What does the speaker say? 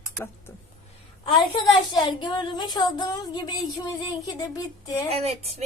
Attım. Arkadaşlar, görmüş olduğunuz gibi ikimizinki de bitti. Evet.